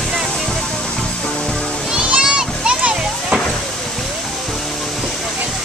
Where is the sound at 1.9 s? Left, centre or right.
Centre.